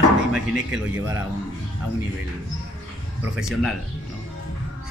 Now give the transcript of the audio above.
Me imaginé que lo llevara a un nivel profesional, ¿no?